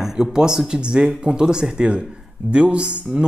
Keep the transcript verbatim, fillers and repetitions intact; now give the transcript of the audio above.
Eu posso te dizer com toda certeza, Deus não